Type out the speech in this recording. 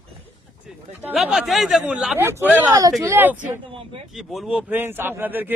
লাফাচ্ছে, এই দেখুন লাফিয়ে পড়ে গেল হাত থেকে। চলে যাচ্ছে। কি বলবো ফ্রেন্ডস আপনাদেরকে।